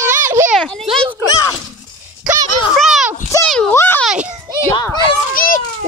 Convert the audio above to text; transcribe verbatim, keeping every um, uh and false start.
Out here. Coming from T Y.